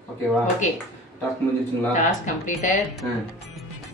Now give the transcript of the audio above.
ஓகேவா? Okay. Task முடிஞ்சிருச்சுங்களா? Task completed.